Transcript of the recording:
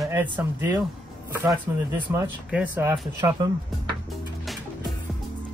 Add some dill, approximately this much. Okay, so I have to chop them.